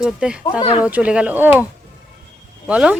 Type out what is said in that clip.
করতে তারপর ও চলে গেল। ও বলো।